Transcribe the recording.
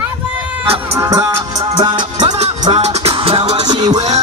Bop, bop, bop, bop, bop. Now watch me whip.